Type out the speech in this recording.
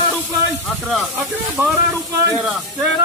रुपये, 11, 11, 12 रुपये, 13. 13.